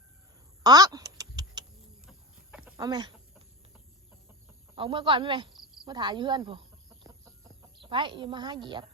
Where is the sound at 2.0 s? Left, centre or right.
Centre.